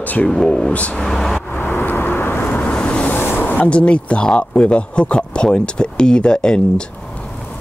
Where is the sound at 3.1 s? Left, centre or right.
Left.